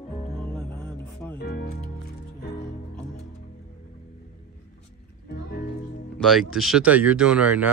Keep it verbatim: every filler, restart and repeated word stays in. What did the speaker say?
In my life, I had to fight. So, I'm Like, the shit that you're doing right now.